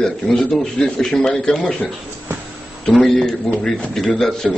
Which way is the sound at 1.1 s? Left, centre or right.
Centre.